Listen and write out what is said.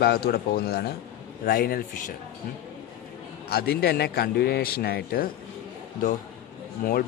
ഭാഗത്തൂടെ പോകുന്നതാണ് റൈനൽ ഫിഷർ. അതിന്റെ തന്നെ കണ്ടിന്യൂഷനായിട്ട് എന്തോ മോൾ.